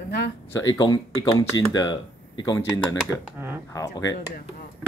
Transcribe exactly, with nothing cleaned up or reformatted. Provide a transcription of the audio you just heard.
所以一公一公斤的，一公斤的那个，好，OK。